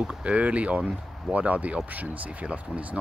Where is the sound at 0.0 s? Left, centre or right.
Right.